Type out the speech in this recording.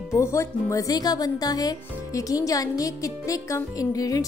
बहुत मज़े का बनता है। यकीन जानिए कितने कम इंग्रेडिएंट्स।